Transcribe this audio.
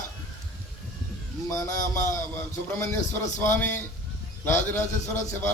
మన సుబ్రహ్మణ్యేశ్వర స్వామి, రాజరాజేశ్వర శివ.